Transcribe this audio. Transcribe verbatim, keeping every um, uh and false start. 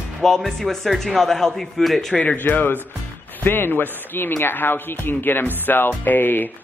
While Missy was searching all the healthy food at Trader Joe's, Finn was scheming at how he can get himself a